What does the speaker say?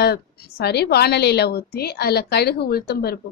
வாணலியில் ஊற்றி அதில் கடுகு, உளுத்தம்பருப்பு.